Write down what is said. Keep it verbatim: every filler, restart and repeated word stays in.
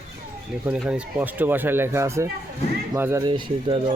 দেখুন, এখানে স্পষ্ট ভাষায় লেখা আছে মাজারে সিজদা।